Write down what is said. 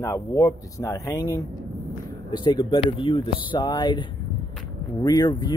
Not warped, it's not hanging. Let's take a better view of the side rear view.